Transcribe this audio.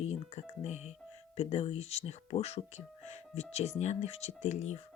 Сторінка книги педагогічних пошуків вітчизняних вчителів.